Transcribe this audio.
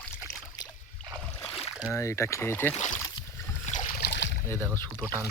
হ্যাঁ, এটা খেয়েছে। এই দেখো সুতো টান।